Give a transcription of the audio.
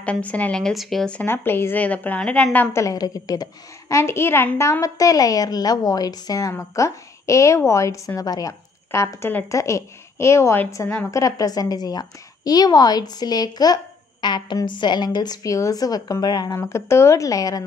ആറ്റംസിനെ അല്ലെങ്കിൽ സ്ഫിയേഴ്സിനെ പ്ലേസ് ചെയ്തപ്പോഴാണ് രണ്ടാമത്തെ ലെയർ കിട്ടിയത്. ആൻഡ് ഈ രണ്ടാമത്തെ ലെയറിലെ വോയിഡ്സിനെ നമുക്ക് എ വോയിഡ്സ് എന്ന് പറയാം. Capital letter A, A voids എന്ന് നമുക്ക് റെപ്രസെൻറ്റ് ചെയ്യാം. ഈ വോയിഡ്സിലേക്ക് ആറ്റംസ് അല്ലെങ്കിൽ സ്ഫിയേഴ്സ് വെക്കുമ്പോഴാണ് നമുക്ക് തേർഡ് ലെയർ എന്ന്.